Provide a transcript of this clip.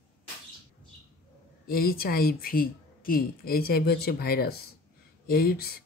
HIV কি? HIV হচ্ছে virus. AIDS.